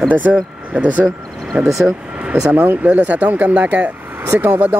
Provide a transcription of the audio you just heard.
Regardez ça, regardez ça, regardez ça. Là, ça monte, là, ça tombe comme dans... C'est qu'on va.